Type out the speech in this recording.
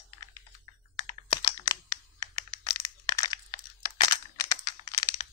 (no speech)